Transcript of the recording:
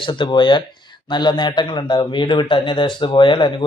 പോയാൽ നല്ല നേട്ടങ്ങളുണ്ടാകും. വീട് വിട്ട് അന്യദേശത്ത് പോയാൽ അനുകൂല.